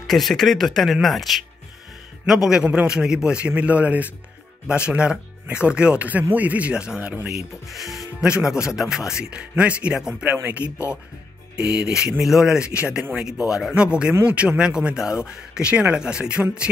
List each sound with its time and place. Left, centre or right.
0.0 s speech: centre
2.6 s a man's voice: centre
8.2 s a man's voice: centre